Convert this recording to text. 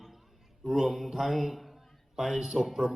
รวมทั้งไปสบประ